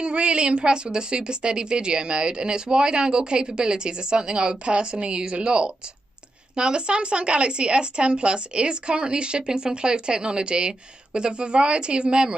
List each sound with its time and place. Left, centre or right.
0.0 s a woman's voice: right